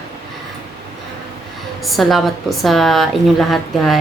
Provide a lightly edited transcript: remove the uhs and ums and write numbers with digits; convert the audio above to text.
Salamat po sa inyong lahat, guys.